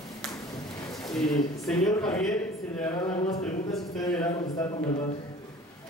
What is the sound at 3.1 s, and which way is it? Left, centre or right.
Speech, left.